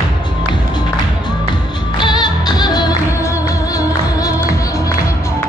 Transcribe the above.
Oh, oh.